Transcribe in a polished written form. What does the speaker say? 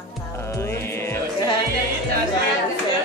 Tahun. Amin. Semoga selalu sehat.